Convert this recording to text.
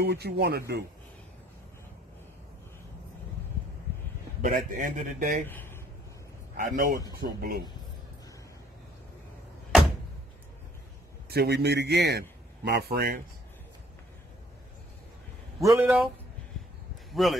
What you want to do. But at the end of the day, I know it's the true blue. Till we meet again, my friends. Really though? Really.